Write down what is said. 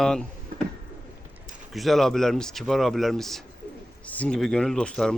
Güzel abilerimiz, kibar abilerimiz, sizin gibi gönül dostlarımız.